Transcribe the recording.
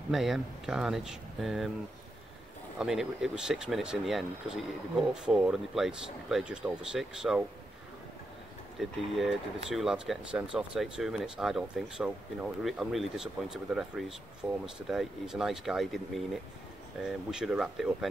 Mayhem, carnage. I mean, it was 6 minutes in the end because they put up 4 and they played just over 6. So did the two lads getting sent off take 2 minutes? I don't think so. You know, I'm really disappointed with the referee's performance today. He's a nice guy. He didn't mean it. We should have wrapped it up.